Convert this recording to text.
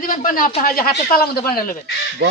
দিবেন পানি, আপনার হাতে তালার মধ্যে পানি নেবেন।